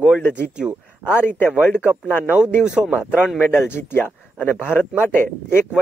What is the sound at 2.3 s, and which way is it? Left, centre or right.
Speech, centre.